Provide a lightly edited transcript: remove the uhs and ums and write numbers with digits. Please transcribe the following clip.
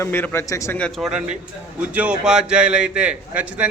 మీరు ప్రత్యక్షంగా చూడండి. ఉద్యోగ ఉపాధ్యాయులు అయితే ఖచ్చితంగా.